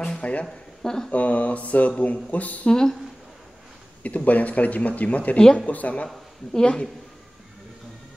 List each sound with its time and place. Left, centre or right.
0.2 s speech: left
0.8 s speech: centre
1.1 s speech: left
2.7 s speech: centre
4.0 s speech: left
6.5 s speech: left